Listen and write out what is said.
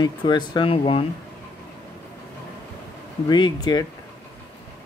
Equation 1 we get.